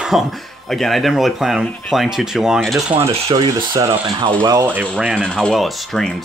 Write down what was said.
Again, I didn't really plan on playing too long. I just wanted to show you the setup and how well it ran and how well it streamed.